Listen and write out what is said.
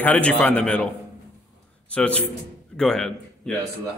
How did you find the middle? So it's, go ahead. Yeah, so the